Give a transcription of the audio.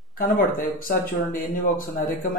కనబడతాయి. ఒకసారి చూడండి ఎన్ని వర్క్స్ ఉన్నాయి. రికమెండ్.